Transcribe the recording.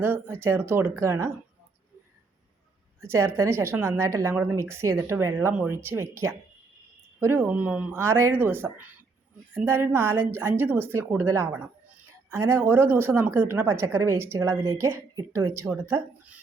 അത് ചേർത്ത് കൊടുക്കുകയാണ്. ചേർത്തതിന് ശേഷം നന്നായിട്ടെല്ലാം കൂടെ ഒന്ന് മിക്സ് ചെയ്തിട്ട് വെള്ളം ഒഴിച്ച് വെക്കുക. ഒരു 6-7 ദിവസം, എന്തായാലും ഒരു 4-5 ദിവസത്തിൽ കൂടുതലാവണം. അങ്ങനെ ഓരോ ദിവസവും നമുക്ക് കിട്ടുന്ന പച്ചക്കറി വേസ്റ്റുകൾ അതിലേക്ക് ഇട്ട് വെച്ച് കൊടുത്ത്.